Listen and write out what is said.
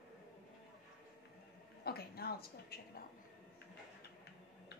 Okay, now let's go check it out.